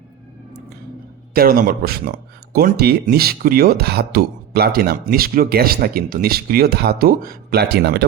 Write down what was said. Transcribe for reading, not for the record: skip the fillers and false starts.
13 নম্বর প্রশ্ন, কোনটি নিষ্ক্রিয় ধাতু? প্লাটিনাম। নিষ্ক্রিয় গ্যাস না কিন্তু, নিষ্ক্রিয় ধাতু প্লাটিনাম। এটা।